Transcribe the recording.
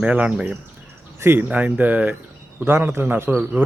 மேலாண்மையும். நான் இந்த உதாரணத்தில் நான்.